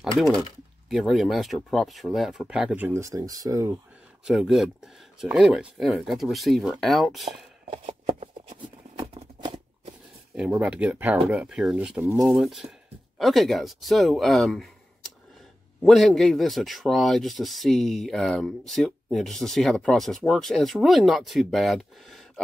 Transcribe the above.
I do want to give RadioMaster props for that, for packaging this thing so good. So anyways, got the receiver out, and we're about to get it powered up here in just a moment. Okay, guys, so went ahead and gave this a try just to see, just to see how the process works, and it's really not too bad.